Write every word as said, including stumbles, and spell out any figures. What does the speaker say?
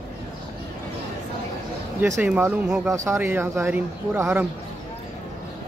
जैसे ही मालूम होगा सारे यहाँ ज़ायरीन पूरा हरम।